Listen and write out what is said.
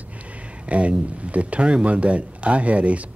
and determined that I had a